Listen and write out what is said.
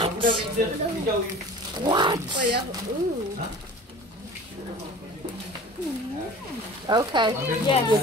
What? Ooh. Okay. Yes.